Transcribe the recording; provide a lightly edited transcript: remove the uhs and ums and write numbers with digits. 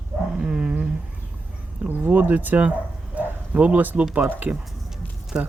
Вводиться в область лопатки. Так.